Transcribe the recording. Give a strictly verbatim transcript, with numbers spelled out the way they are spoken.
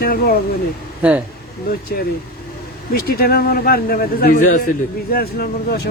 বড় বোনে। হ্যাঁ। দচ্ছে রে বৃষ্টি টাইমে আমার বারান্দা মধ্যে ভিজা আছিল। ভিজা আছিল আমার দশ।